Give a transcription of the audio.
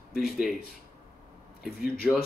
These days, if you just